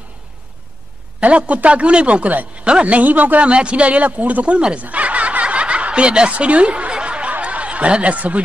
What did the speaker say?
भला कुत्ता क्यों नहीं भौंकता है? बाबा नहीं भौंकता, मैं अच्छी ॾाड़ी वाला कूड़ तो कौन मारे सा। पे ॾस ॾियो, भला ॾस।